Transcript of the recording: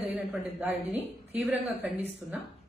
జరిగినటువంటి దాడిని తీవ్రంగా ఖండిస్తున్నా.